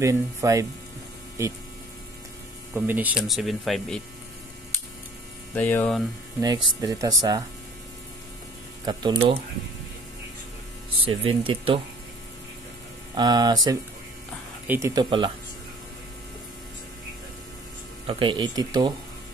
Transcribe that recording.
758. Combination 758. Dayon next dirita sa katulo, 72, 82 pala. Okay, 82.